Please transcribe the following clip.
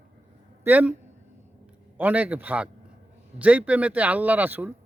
প্রেম অনেক ভাগ, যেই প্রেমেতে আল্লাহ রাসুল।